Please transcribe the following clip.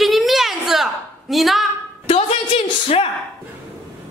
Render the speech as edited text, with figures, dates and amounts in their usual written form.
给你面子，你呢？得寸进尺。